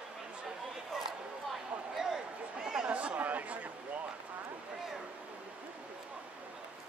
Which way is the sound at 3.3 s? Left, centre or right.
Right.